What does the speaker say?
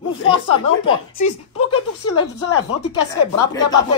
Não força não, pô. Por que tu se levanta e quer ser brabo, quer bater